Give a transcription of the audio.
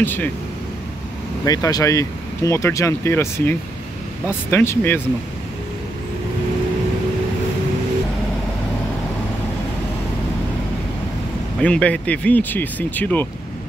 Da Itajaí, com motor dianteiro assim, hein? Bastante mesmo. Aí um BRT-20, sentido